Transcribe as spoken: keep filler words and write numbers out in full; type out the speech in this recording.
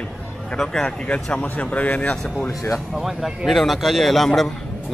Creo que es aquí que el chamo siempre viene y hace publicidad. Vamos a entrar aquí. Mira, una calle del hambre.